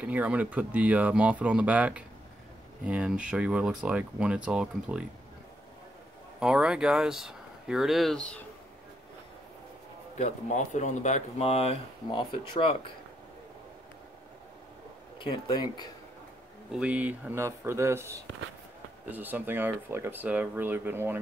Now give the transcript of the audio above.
In here, I'm going to put the Moffett on the back and show you what it looks like when it's all complete. Alright guys, here it is. Got the Moffett on the back of my Moffett truck. Can't thank Lee enough for this. This is something like I've said, I've really been wanting.